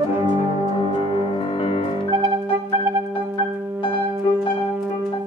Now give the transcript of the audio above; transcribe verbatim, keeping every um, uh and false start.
(no speech)